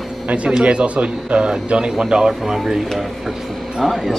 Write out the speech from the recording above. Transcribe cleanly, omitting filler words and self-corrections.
I see that you guys also donate $1 from every purchase. Ah, yes.